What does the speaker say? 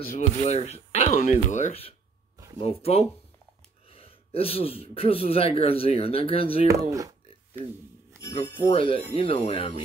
This is with lyrics. I don't need the lyrics. Mofo. This is Christmas at Ground Zero. Now, Ground Zero, before that, you know what I mean.